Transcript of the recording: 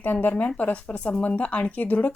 नेत्यांदरम्यान परस्पर संबंध आणखी दृढ.